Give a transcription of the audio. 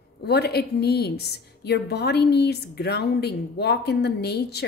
What it needs, your body needs grounding, walk in the nature.